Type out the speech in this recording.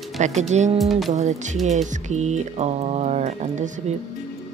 Packaging बहुत अच्छी है इसकी और अंदर से भी।